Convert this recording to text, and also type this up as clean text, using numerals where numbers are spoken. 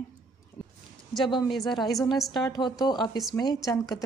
जब अमेज़ा राइज़ होना स्टार्ट हो तो आप इसमें चंद कतरे।